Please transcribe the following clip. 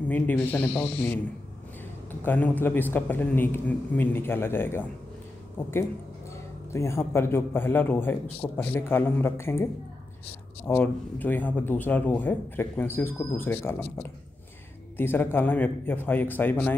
Mean deviation about mean, तो कहने मतलब इसका पहले मीन निकाला जाएगा। ओके, तो यहाँ पर जो पहला रो है उसको पहले कॉलम रखेंगे और जो यहाँ पर दूसरा रो है फ्रिक्वेंसी उसको दूसरे कॉलम पर, तीसरा column FIXI बनाएंगे।